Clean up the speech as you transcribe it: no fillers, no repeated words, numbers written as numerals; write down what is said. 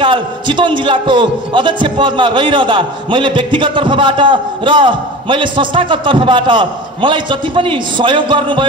चितवन जिल्लाको अध्यक्ष पदमा रहिरहँदा मैले व्यक्तिगत तर्फबाट र मैले संस्थाको तर्फबाट मलाई जति पनि सहयोग गर्नुभयो।